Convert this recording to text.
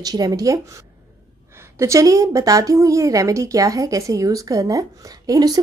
अच्छी रेमेडी है। तो चलिए बताती हूँ ये रेमेडी क्या है, कैसे यूज़ करना है। लेकिन उससे